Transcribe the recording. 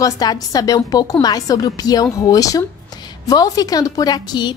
Gostado de saber um pouco mais sobre o peão roxo. Vou ficando por aqui.